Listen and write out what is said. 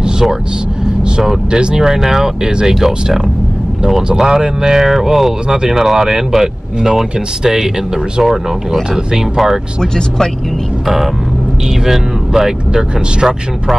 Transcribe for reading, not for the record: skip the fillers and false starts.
Resorts. So Disney right now is a ghost town. No one's allowed in there. Well, it's not that you're not allowed in, but no one can stay in the resort. No one can go to the theme parks. Which is quite unique. Even like their construction